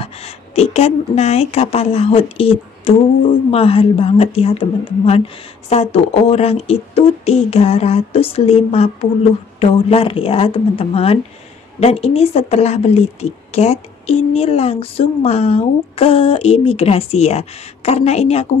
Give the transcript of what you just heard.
Tiket naik kapal laut itu mahal banget ya teman-teman. Satu orang itu 350 dolar ya teman-teman. Dan ini setelah beli tiket, ini langsung mau ke imigrasi ya. Karena ini aku